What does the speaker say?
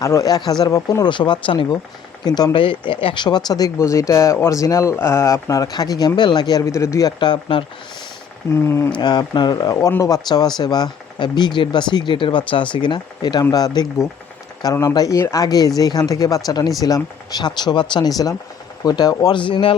আরও 1000 বা 1500 বাচ্চা নিব, কিন্তু আমরা 100 বাচ্চা দেখবো যে এটা অরিজিনাল আপনার খাকি ক্যাম্বেল নাকি এর ভিতরে দুই একটা আপনার আপনার অন্য বাচ্চাও আছে বা বি গ্রেড বা সি গ্রেডের বাচ্চা আছে কিনা, এটা আমরা দেখব। কারণ আমরা এর আগে যেখান থেকে বাচ্চাটা নিয়েছিলাম, 700 বাচ্চা নিয়েছিলাম, ওইটা অরিজিনাল।